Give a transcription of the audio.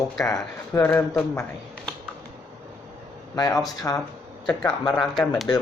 โอกาสเพื่อเริ่มต้นใหม่ Nine of Cups จะกลับมารักกันเหมือนเดิม